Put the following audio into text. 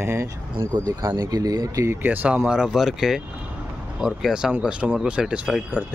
हैं उनको दिखाने के लिए कि कैसा हमारा वर्क है और कैसा हम कस्टमर को सेटिस्फाइड करते हैं।